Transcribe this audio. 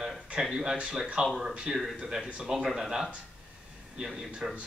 Can you actually cover a period that is longer than that, in terms